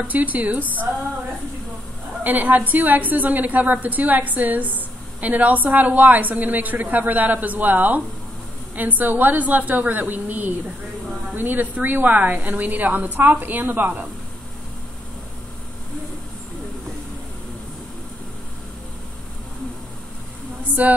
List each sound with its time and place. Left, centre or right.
0.0 s a woman's voice: right
2.2 s a woman's voice: right
20.8 s a woman's voice: right